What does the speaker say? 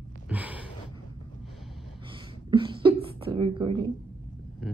Still recording?